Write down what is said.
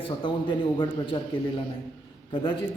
स्वतःहून त्यांनी उघड प्रचार केलेला नाही. कदाचित.